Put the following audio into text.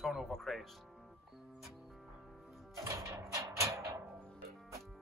Turnover crate.